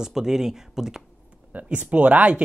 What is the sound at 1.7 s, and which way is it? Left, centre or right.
Speech, right.